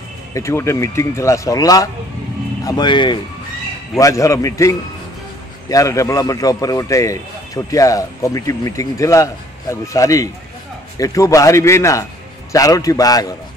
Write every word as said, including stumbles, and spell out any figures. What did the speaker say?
ଏଠି ଗୋଟେ ମିଟିଂ ଥିଲା, ସରିଲା। ଆମ ଏ ଗୁଆଝର ମିଟିଂ, ଏହାର ଡେଭଲପମେଣ୍ଟ ଉପରେ ଗୋଟେ ଛୋଟିଆ କମିଟି ମିଟିଂ ଥିଲା, ତାକୁ ସାରି ଏଠୁ ବାହାରିବେ ନା ଚାରୋଟି ବାହାଘର।